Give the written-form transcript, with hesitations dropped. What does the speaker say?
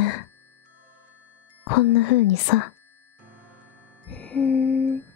こんな風にさ。